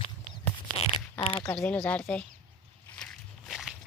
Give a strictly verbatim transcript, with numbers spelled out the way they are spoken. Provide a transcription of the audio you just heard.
આ કરજીનું ઝાડ છે.